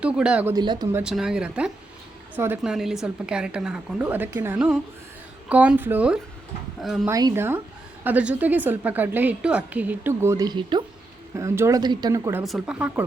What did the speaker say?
ಕೂಡ ಆಗೋದಿಲ್ಲ, ತುಂಬ ಚೆನ್ನಾಗಿರುತ್ತೆ. ಸೊ ಅದಕ್ಕೆ ನಾನಿಲ್ಲಿ ಸ್ವಲ್ಪ ಕ್ಯಾರೆಟನ್ನು ಹಾಕ್ಕೊಂಡು ಅದಕ್ಕೆ ನಾನು ಕಾರ್ನ್ಫ್ಲೋರ್, ಮೈದಾ, ಅದ್ರ ಜೊತೆಗೆ ಸ್ವಲ್ಪ ಕಡಲೆ ಹಿಟ್ಟು, ಅಕ್ಕಿ ಹಿಟ್ಟು, ಗೋಧಿ ಹಿಟ್ಟು, ಜೋಳದ ಹಿಟ್ಟನ್ನು ಕೂಡ ಸ್ವಲ್ಪ.